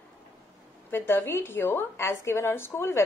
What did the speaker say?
With the video as given on school website.